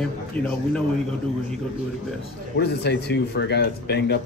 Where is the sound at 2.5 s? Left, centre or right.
Left.